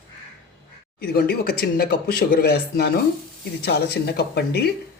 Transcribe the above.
ఇదిగోండి, ఒక చిన్న కప్పు షుగర్ వేస్తున్నాను. ఇది చాలా చిన్న కప్పు అండి.